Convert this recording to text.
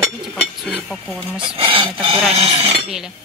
Видите, как все запаковано. Мы с вами такой ранее смотрели.